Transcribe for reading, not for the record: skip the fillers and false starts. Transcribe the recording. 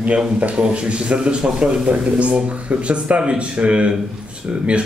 Miałbym taką oczywiście serdeczną prośbę, gdyby mógł przedstawić.